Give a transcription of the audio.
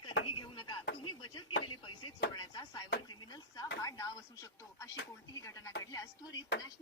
कधीही घेऊ नका. तुम्ही बचत केलेले पैसे चोरण्याचा सायबर क्रिमिनल्सचा हा डाव असू शकतो. अशी कोणतीही घटना घडल्यास त्वरित नॅशनल.